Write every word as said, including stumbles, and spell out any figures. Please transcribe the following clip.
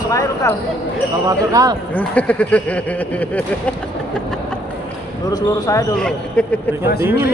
Ayo lu, Kal. Kalau masuk, Kal. Lurus-lurus saya dulu. Dingin.